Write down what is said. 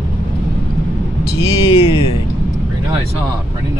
Dude. Pretty nice, huh? Pretty